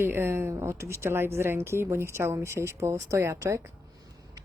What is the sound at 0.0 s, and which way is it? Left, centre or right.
A woman's voice, right.